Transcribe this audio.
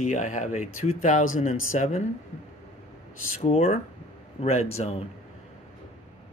I have a 2007 Score Redzone.